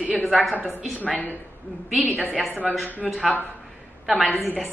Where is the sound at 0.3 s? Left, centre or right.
Right.